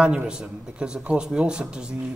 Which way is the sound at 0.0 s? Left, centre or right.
Centre.